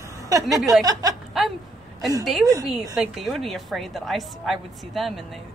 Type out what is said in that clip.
And they'd be like, and they would be like, they would be afraid that I would see them, and they.